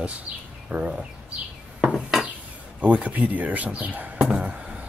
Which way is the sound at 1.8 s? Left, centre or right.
Centre.